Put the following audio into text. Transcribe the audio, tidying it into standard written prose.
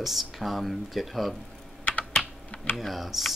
Com GitHub. Yes.